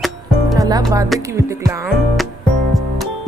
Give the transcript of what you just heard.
நல்லா வதக்கி விட்டுக்கலாம்.